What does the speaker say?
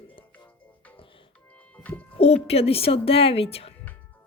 О, 59.